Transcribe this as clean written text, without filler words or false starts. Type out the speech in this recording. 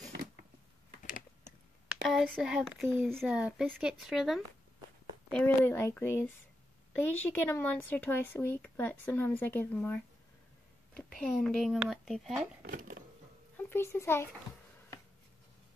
I also have these biscuits for them. They really like these. They usually get them once or twice a week, but sometimes I give them more, depending on what they've had. Humphrey says hi.